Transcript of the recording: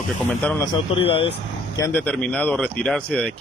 Que comentaron las autoridades que han determinado retirarse de aquí.